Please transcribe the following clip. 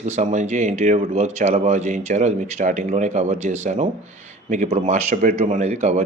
సంబంధించి interior wood work చాలా బాగా చేయించారు. అది మీకు స్టార్టింగ్లోనే కవర్ చేశాను. మీకు ఇప్పుడు మాస్టర్ బెడ్రూమ్ అనేది కవర్.